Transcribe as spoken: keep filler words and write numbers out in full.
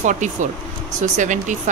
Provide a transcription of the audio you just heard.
forty four so seventy five.